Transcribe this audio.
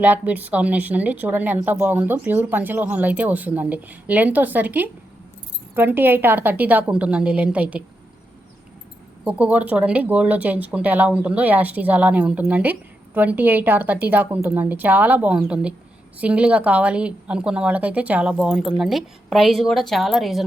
Black beads combination అండి. చూడండి ఎంత బాగుందో. ప్యూర్ పంచలోహంలో అయితే వస్తుందండి. లెంత్ వచ్చేసరికి 28 are 30 దాకా ఉంటుందండి లెంత్ అయితే. హుక్కు కూడా చూడండి, గోల్డ్లో చేయించుకుంటే ఎలా ఉంటుందో యాస్టీజ్ అలానే ఉంటుందండి. 28 are 30 దాకా ఉంటుందండి. చాలా బాగుంటుంది. సింగిల్గా కావాలి అనుకున్న వాళ్ళకైతే చాలా బాగుంటుందండి. ప్రైస్ కూడా చాలా రీజనబుల్.